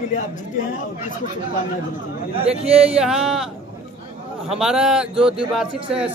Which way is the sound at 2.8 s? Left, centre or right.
Centre.